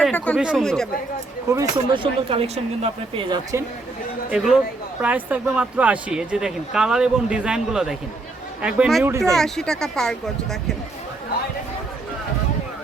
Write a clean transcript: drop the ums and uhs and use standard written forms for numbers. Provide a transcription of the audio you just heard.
খুবই সুন্দর, খুবই সুন্দর সুন্দর কালেকশন কিন্তু আপনি পেয়ে যাচ্ছেন। এগুলো প্রাইস থাকবে মাত্র 80। এই যে দেখেন কালার এবং ডিজাইনগুলো দেখেন, একবার নিউ ডিজাইন। মাত্র 80 টাকা পার গজ দেখেন।